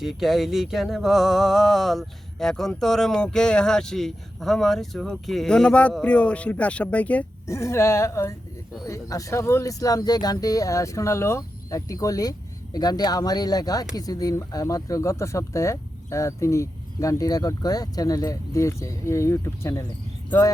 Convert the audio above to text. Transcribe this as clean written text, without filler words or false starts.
শিখাইলি কেন বল, এখন তোর মুখে হাসি আমার চোখে। ধন্যবাদ প্রিয় শিল্পী আশরাফ ভাইকে। আশরাফুল ইসলাম যে গানটি শোনালো একটি কলি, এই গানটি আমারই লেখা। কিছুদিন মাত্র গত সপ্তাহে তিনি গানটি রেকর্ড করে চ্যানেলে দিয়েছে, ইউটিউব চ্যানেলে। তো।